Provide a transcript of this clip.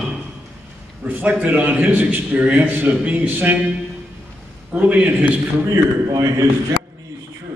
Reflected on his experience of being sent early in his career by his Japanese church.